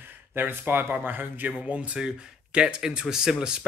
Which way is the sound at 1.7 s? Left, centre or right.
Centre.